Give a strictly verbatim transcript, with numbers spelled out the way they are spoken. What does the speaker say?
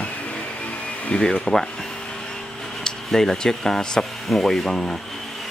Quý vị và các bạn, đây là chiếc sập ngồi bằng.